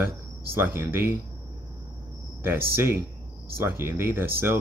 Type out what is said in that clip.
Slakia, and they that say, Slakia, and they that sell.